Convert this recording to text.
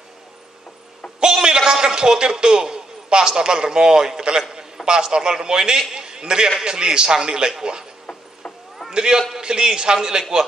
Kawhmi lakah kan thawtirtu Pastor Lalrimawi ka ti le. Pastor Lalrimawi nih ni 8 thla 4 2019. Ni 8 thla 4 2019.